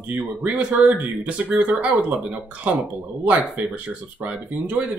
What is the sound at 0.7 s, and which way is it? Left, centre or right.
Speech, right.